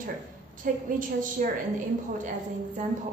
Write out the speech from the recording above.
Take WeChat Share and Import as an example.